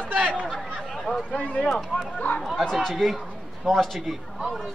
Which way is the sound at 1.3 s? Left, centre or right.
Left.